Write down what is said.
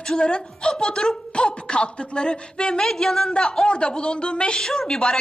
Popçuların hop oturup pop kalktıkları ve medyanın da orada bulunduğu meşhur bir bara.